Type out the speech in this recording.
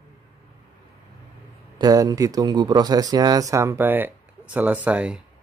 Dan ditunggu prosesnya sampai selesai.